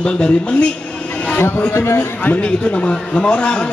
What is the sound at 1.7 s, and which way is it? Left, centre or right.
Speech, left.